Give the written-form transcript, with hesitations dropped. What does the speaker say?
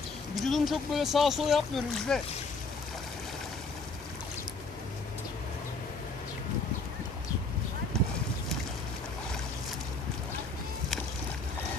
Vücudumu çok böyle sağa sola yapmıyorum, izle.